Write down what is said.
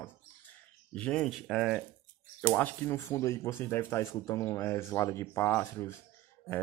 Gente, eu acho que no fundo aí vocês devem estar escutando zoada de pássaros.